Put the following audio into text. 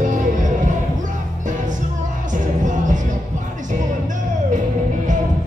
Roughnecks and roustabouts got bodies full of nerve.